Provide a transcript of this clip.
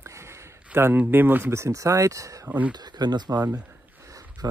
Dann nehmen wir uns ein bisschen Zeit und können das mal.